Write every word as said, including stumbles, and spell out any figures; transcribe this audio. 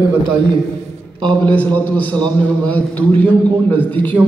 बताइए। आप अलैहिस्सलातु वस्सलाम ने फरमाया, दूरियों को नज़दीकियों।